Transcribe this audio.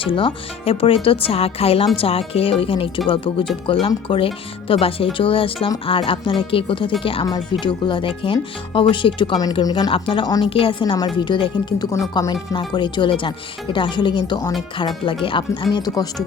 ছিল। এরপরে তো চা খাইলাম, চা খেয়ে ওইখানে একটু গল্প গুজব করলাম, করে তো বাসায় চলে আসলাম। আর আপনারা কে কোথা থেকে আমার ভিডিওগুলো দেখেন অবশ্যই একটু কমেন্ট করবেন, কারণ আপনারা অনেকেই আছেন আমার ভিডিও দেখেন কিন্তু কোনো কমেন্ট না করে চলে যান। এটা আসলে কিন্তু অনেক খারাপ লাগে। আমি এত কষ্ট।